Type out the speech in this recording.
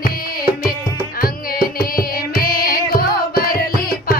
में अंगने में गोबर लिपा।